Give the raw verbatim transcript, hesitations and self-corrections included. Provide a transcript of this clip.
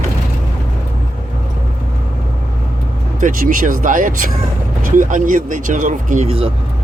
Te ci mi się zdaje, czy, czy ani jednej ciężarówki nie widzę.